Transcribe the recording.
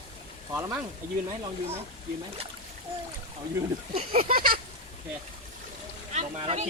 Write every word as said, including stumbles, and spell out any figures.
พอแล้วมั้งยืนไหมลองยืนไหมยืนไหม เอายืน โอเค ลงมาแล้ว